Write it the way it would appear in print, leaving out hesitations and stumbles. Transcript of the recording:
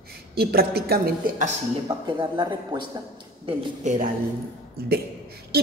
Y prácticamente así le va a quedar la respuesta del literal D. Y